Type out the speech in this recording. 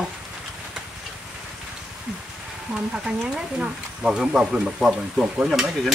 หอมผักกะแยงเลยพี่น้อง บอกเพิ่ม บอกเพิ่ม บักกวบ ช่วงกล้วยยำไหนก็เห็น